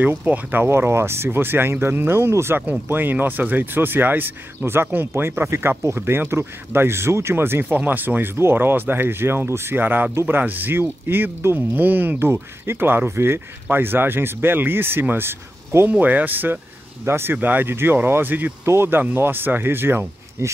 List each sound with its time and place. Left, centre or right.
0.0 s speech: right
0.7 s speech: right
15.9 s speech: right